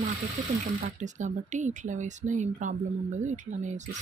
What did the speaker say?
నాకైతే కొంచెం ప్రాక్టీస్ కాబట్టి ఇట్లా వేసినా ఏం ప్రాబ్లం ఉండదు, ఇట్లానే వేసేస్తాను.